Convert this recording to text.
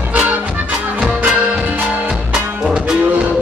Porque yo.